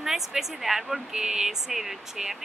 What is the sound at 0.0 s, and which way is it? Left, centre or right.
A woman's voice, centre.